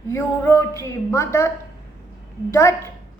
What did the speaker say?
युरोची मदत डच.